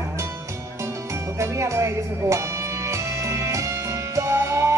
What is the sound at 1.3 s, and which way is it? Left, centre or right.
Music, right.